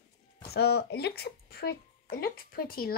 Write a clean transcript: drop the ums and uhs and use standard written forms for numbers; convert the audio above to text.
So it looks pretty.